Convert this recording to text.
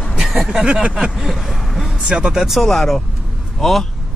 Céu tá até de solar, ó. Ó.